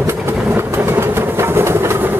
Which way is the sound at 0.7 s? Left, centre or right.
Right.